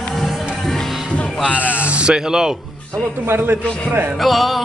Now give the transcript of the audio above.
Say hello. Hello to my little friend. Hello.